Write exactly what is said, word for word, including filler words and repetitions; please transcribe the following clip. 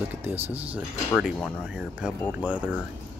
Look at this. This is a pretty one right here. Pebbled leather.